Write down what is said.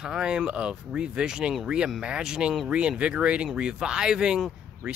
Time of revisioning, reimagining, reinvigorating, reviving,